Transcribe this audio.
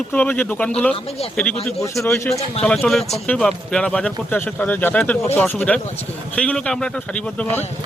ভাবে যে দোকানগুলো এদিক ওদিক বসে রয়েছে চলাচলের পক্ষে বা যারা বাজার করতে আসে তাদের যাতায়াতের পক্ষে অসুবিধা, সেইগুলোকে আমরা একটা সারিবদ্ধভাবে।